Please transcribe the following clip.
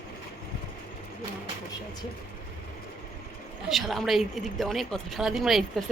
মা বসে আছে। আমরা এদিক দিয়ে অনেক কথা সারাদিন, মানে এই পাশে।